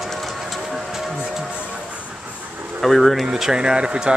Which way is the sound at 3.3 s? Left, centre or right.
Centre.